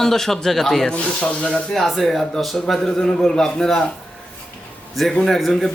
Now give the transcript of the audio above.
মন্দ সব জায়গাতেই আছে। ভালো মন্দ সব জায়গাতেই আছে। আর দর্শক ভাইদের জন্য বলবো, আপনারা যে কোনো একজনকে।